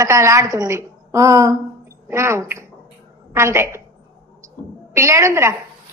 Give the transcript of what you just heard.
ఆడుతుంది. అంతే. పిల్లాడుందిరా.